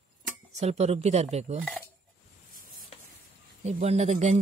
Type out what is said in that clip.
ಸ್ವಲ್ಪ ರುಬ್ಬಿ ತರಬೇಕು. ಈ ಬೊಂಡದ ಗಂಜಿ.